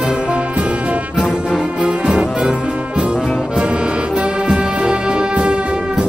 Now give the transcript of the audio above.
(no speech)